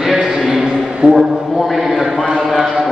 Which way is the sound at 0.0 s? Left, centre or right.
Centre.